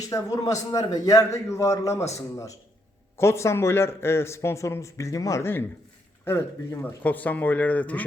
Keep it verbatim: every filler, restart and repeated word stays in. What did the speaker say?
İşte vurmasınlar ve yerde yuvarlamasınlar. Kotsan Boiler e, sponsorumuz, bilgin var değil mi? Evet, bilgim var. Kotsan Boiler'e de teşekkür.